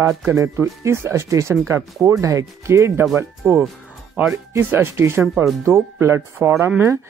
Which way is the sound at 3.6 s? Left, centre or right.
Centre.